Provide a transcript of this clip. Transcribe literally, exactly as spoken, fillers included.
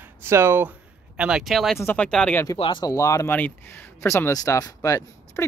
So, and like taillights and stuff like that. Again, people ask a lot of money for some of this stuff, but it's pretty